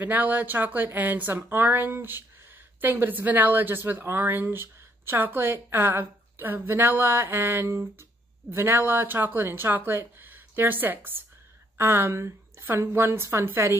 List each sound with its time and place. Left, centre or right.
0.0 s speech: right